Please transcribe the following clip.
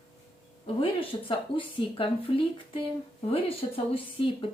Вирішаться усі конфлікти, вирішаться усі питання.